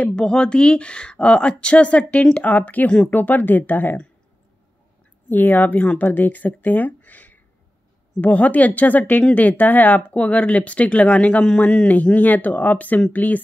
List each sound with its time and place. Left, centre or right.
0.0 s speech: centre
2.4 s speech: left
5.3 s speech: left